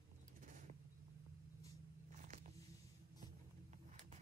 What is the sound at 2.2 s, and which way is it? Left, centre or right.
Biting, right.